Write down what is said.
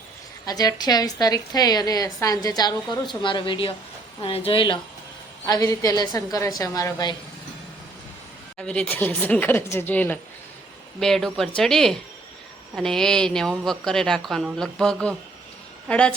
આજે 28 તારીખ થઈ અને સાંજે ચાલુ કરું છું મારો વિડીયો. અને જોઈ લો, આવી રીતે લેસન કરે છે અમારો ભાઈ. આવી રીતે લેસન કરે છે, જોઈ લો. બેડ ઉપર ચડી અને એને હોમવર્ક કરી રાખવાનું. લગભગ સાડા